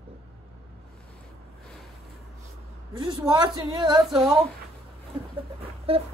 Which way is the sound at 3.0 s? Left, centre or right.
Centre.